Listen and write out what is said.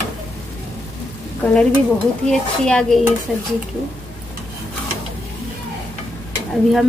Colour भी बहुत ही अच्छी आ गई है सब्जी की। अभी हम।